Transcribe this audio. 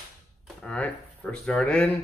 All right, first dart in.